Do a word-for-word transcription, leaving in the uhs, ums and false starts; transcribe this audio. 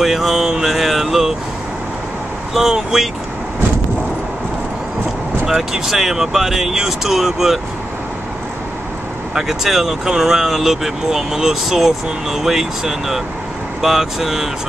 Way home and had a little long week. I keep saying my body ain't used to it, but I can tell I'm coming around a little bit more. I'm a little sore from the weights and the boxing and from